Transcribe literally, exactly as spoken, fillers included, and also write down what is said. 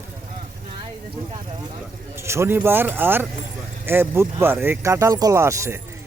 শনিবার আর বুধবার এই কাঁঠাল কলা আসে।